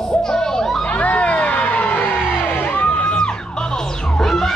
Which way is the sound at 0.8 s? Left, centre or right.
Left.